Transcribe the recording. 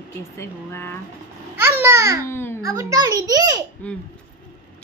कैसे हुआ? Ama, abo doli di.